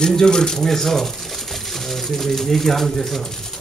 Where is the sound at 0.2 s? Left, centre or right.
Centre.